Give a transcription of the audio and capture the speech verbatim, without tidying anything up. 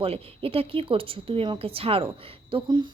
বলে, এটা কি করছো তুমি, আমাকে ছাড়ো। তখন।